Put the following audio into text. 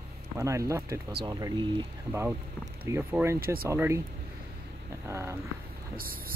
When I left, it was already about 3 or 4 inches already. It's